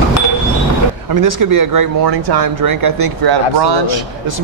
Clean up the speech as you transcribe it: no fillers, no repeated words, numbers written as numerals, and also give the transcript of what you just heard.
I mean, this could be a great morning time drink, I think, if you're at a brunch. This would